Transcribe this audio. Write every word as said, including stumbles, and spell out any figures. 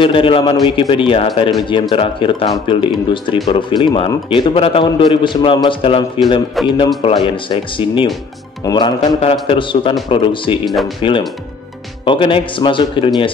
Dari laman Wikipedia, karir J M terakhir tampil di industri perfilman, yaitu pada tahun dua ribu sembilan belas dalam film Inem Pelayan Seksi New, memerankan karakter Sultan produksi Inem Film. Oke, next, masuk ke dunia.